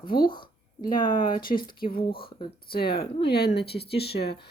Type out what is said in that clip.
Вух, для чистки вух. Це, ну, я найчастіше.